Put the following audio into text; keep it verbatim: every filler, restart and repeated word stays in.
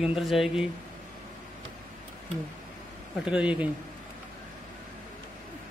अंदर जाएगी, अटक रही है कहीं।